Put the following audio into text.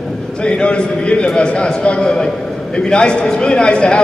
So you notice at the beginning of us kind of struggling, like, it'd be nice, it's really nice to have.